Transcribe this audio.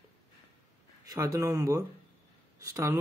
7 নম্বর, স্থানু।